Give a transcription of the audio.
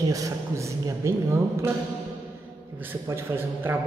Essa cozinha bem ampla, que você pode fazer um trabalho.